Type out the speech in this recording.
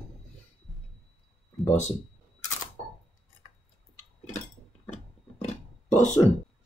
Bussin'. Bussin'.